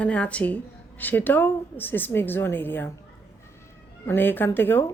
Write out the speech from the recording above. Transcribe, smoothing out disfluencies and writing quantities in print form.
এখানে আছি সেটাও seismic zone area, মানে এখান থেকেও